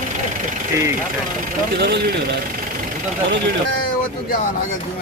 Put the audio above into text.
ठीक आहे. दररोज व्हिडिओ, दररोज व्हिडिओ. घ्यावा लागेल.